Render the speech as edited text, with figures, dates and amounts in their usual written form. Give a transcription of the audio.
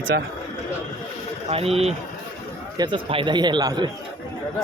आणि त्याचाच फायदा घ्यायला आलो.